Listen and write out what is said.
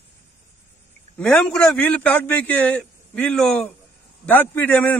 మేము కూడా వీళ్ళు బ్యాక్ బీకి వీళ్ళు బ్యాక్ పీడియా మీద.